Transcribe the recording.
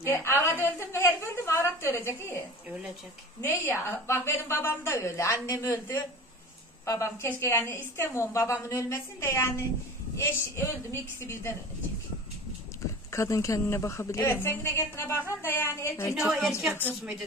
Avrat öldü mü herif öldü mü avrat da ölecek iyi. Ölecek. Ne ya? Bak benim babam da öyle. Annem öldü. Babam keşke yani istemiyorum babamın ölmesin de yani eş öldü mü ikisi birden ölecek. Kadın kendine bakabilir ama. Evet sen yine kendine bakan da yani erkek Yine o erkek kısmıydı.